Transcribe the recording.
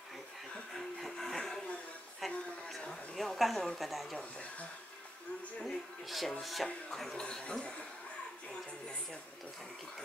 はい、お母さんおるよ。お母さんおるから大丈夫。ね、一緒一緒。大丈夫大丈夫。大丈夫大丈夫。お父さんに切って。